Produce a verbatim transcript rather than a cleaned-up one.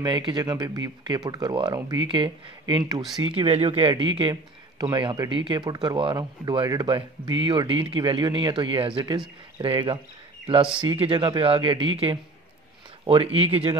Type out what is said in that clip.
मैं ए की जगह पे बी के पुट करवा रहा हूँ, बी के इन टू सी की वैल्यू क्या है डी के, तो मैं यहाँ पे डी के पुट करवा रहा हूँ, divided by B और डी की वैल्यू नहीं है तो ये as it is रहेगा, प्लस सी की जगह पे आ गया डी के और ई की जगह।